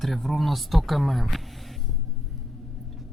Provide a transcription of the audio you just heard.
Ровно 100 км.